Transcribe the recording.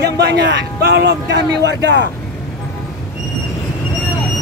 Yang banyak, tolong kami warga.